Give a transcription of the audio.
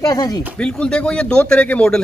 कैसे जी? बिल्कुल देखो ये दो तरह के मॉडल।